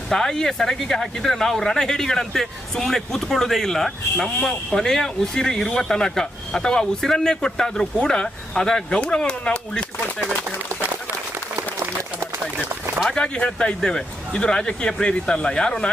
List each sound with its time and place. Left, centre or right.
0.1 s speech: centre
11.5 s applause: right
13.1 s speech: centre